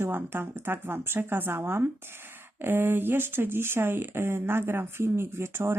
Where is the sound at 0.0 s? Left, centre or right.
Right.